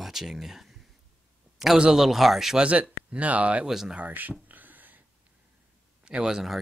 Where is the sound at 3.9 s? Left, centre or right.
Right.